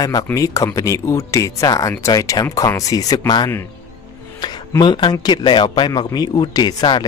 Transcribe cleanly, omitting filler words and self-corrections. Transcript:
မၢၵ်ႈမီးၶွမ်ႇပၼီႇဢူးတေႇၸႃႉ ဢၼ်ၸွႆႈထႅမ်ၶွင်ႇသီႇသိုၵ်းမၢၼ်ႈ။ မိူင်းဢင်းၵိတ်ႉ လႆႈဢဝ်ပၢႆးမၢၵ်ႈမီးဢူးတေႇၸႃႉ